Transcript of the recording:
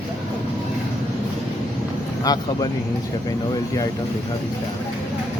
આ ખબર નહીં શું છે, કંઈ નોવેલ્ટી આઈટમ દેખાતી છે.